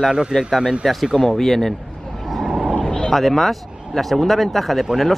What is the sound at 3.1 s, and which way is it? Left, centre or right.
Speech, centre.